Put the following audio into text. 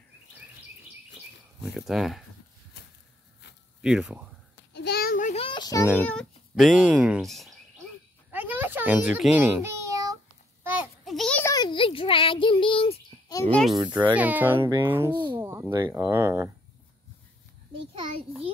Look at that. Beautiful. And then we're gonna show you beans. We're gonna show and you zucchini. But these are the dragon beans. And ooh, dragon tongue beans. Cool. They are. Because you